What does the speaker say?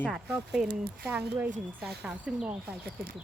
สาทก็เป็นสร้างด้วยหินทรายขาวซึ่งมองไปจะเป็นจุด